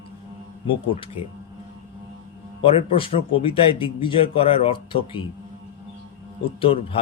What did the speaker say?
মুকুটকে। পরের প্রশ্ন, কবিতায় দিগ্বিজয় করার অর্থ কী? উত্তর,